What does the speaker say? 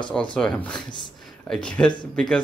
Also a must, I guess, because